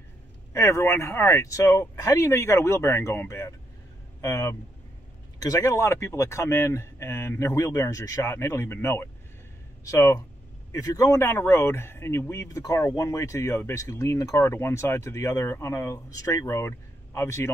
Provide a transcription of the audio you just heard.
Hey everyone. All right, so how do you know you got a wheel bearing going bad? Because I get a lot of people that come in and their wheel bearings are shot and they don't even know it. So if you're going down a road and you weave the car one way to the other, basically lean the car to one side to the other on a straight road, obviously you don't